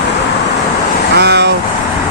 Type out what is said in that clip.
Ow.